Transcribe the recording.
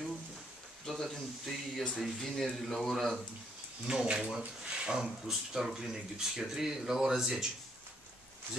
Data din 1 este vineri la ora 9 am cu Spitalul Clinic de Psihiatrie la ora 10.